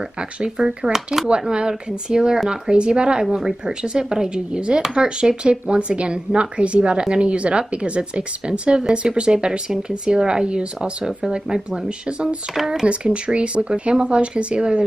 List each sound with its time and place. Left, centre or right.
0.4 s speech: right
12.8 s speech: right